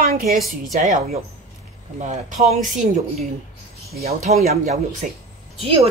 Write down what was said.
番茄薯仔牛肉，咁啊湯鮮肉嫩，有湯飲有肉食。主要。